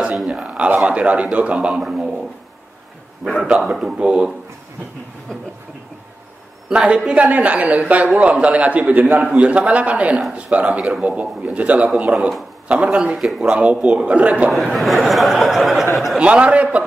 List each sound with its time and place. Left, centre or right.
0.3 s a man's voice: centre
1.8 s a man's voice: centre
3.5 s a man's voice: centre
6.7 s a man's voice: centre
14.5 s a sound: centre
16.2 s a man's voice: centre